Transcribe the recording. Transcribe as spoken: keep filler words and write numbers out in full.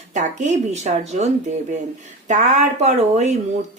তাকে বিসর্জন দেবেন। তারপর ওই মূর্তি।